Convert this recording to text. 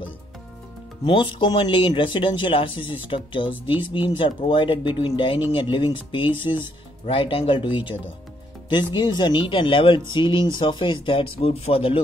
Most commonly in residential RCC structures, these beams are provided between dining and living spaces right angle to each other. This gives a neat and leveled ceiling surface that's good for the look.